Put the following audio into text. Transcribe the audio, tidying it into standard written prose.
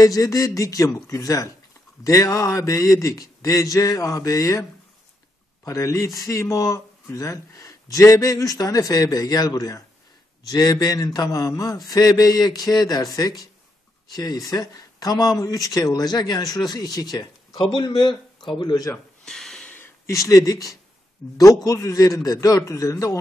CD dik yamuk. Güzel. DA AB'ye dik. DC AB'ye paralelissimo. Güzel. CB 3 tane FB. Gel buraya. CB'nin tamamı FB'ye K dersek K ise tamamı 3K olacak. Yani şurası 2K. Kabul mü? Kabul hocam. İşledik. 9 üzerinde 4 üzerinde.